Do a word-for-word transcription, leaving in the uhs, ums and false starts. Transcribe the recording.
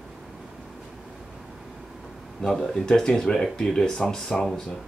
Now the intestine is very active, there's some sounds. Uh.